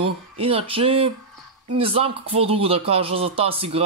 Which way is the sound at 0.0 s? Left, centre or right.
Centre.